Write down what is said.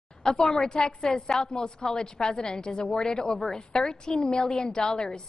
A former Texas Southmost College president is awarded over $13 million.